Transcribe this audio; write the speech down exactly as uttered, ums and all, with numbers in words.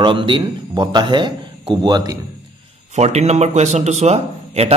গৰম দিন, বতাহে কোবোৱা দিন। ফৰ্টিন নম্বৰ কুৱেশ্যনটো চোৱা। এটা।